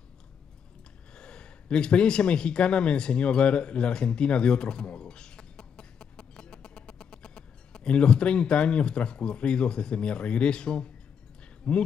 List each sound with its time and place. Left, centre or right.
1.1 s speech: centre